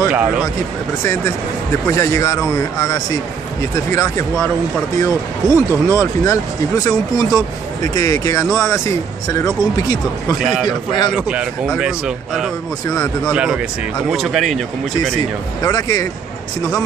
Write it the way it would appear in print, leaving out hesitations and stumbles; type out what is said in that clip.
Claro. Aquí presentes. Después ya llegaron Agassi y Steffi Graf, que jugaron un partido juntos, ¿no? Al final, incluso en un punto que ganó Agassi, celebró con un piquito. Claro, fue algo, con un beso. Algo emocionante, ¿no? Claro que sí, con mucho cariño, con mucho cariño. Sí. La verdad que si nos damos